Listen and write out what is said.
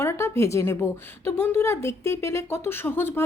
ভেজে নেব। তো বন্ধুরা, দেখতেই পেলে কত সহজভাবে।